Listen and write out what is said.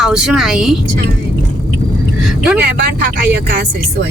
ใช่ไหม ใช่ นี่ไงบ้านพักอัยการสวยๆ